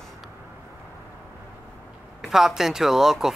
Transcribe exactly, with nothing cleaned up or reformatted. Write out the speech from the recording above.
We popped into a local